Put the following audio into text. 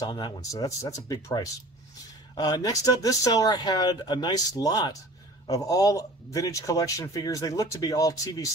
On that one, so that's a big price. Next up, this seller had a nice lot of all vintage collection figures. They look to be all TV.